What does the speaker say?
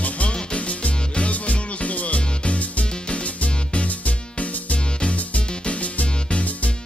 Ajá, Erasmo Nuno Escobar.